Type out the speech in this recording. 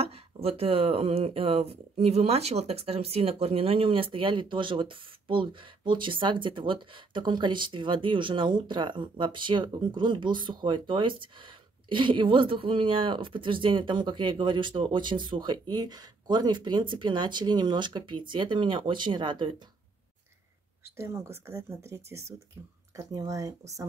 Вот не вымачивала, так скажем, сильно корни, но они у меня стояли тоже вот в полчаса где-то вот в таком количестве воды, уже на утро вообще грунт был сухой. То есть и воздух у меня в подтверждение тому, как я и говорю, что очень сухо, и корни, в принципе, начали немножко пить, и это меня очень радует. Что я могу сказать на третьи сутки? Корневая у